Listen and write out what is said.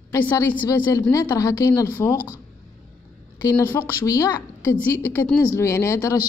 قيصرية سباته البنات راها كاينه الفوق، كاينه الفوق شوية، كتزيد كتنزلوا، يعني هذا راه.